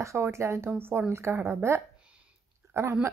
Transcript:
الأخوات اللي عندهم فرن الكهرباء راه.